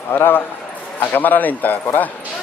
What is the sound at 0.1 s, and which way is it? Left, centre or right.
A man's voice, left.